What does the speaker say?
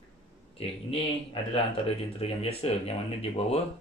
Okey, ini adalah antara jentera yang biasa yang mana dia bawa.